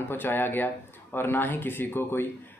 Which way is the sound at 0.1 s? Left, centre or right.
Left.